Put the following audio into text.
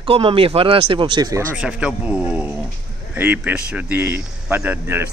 Ακόμα μία φορά να είστε υποψήφιος. Πάνω σε αυτό που είπες, ότι πάντα την τελευταία